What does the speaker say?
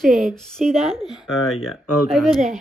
See that? Yeah. Well done. Over there.